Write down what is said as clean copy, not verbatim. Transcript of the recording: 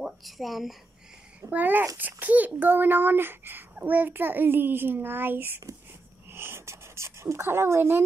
Watch them. Well, let's keep going on with the illusion, guys. I'm colouring in.